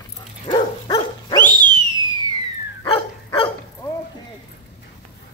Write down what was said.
Okay.